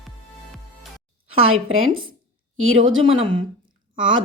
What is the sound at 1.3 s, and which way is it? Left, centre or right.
Speech, right.